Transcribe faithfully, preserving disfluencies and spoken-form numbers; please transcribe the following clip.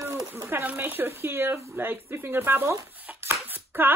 You kind of measure here like three finger bubble, cut.